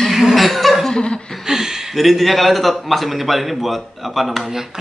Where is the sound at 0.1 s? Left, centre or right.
Centre.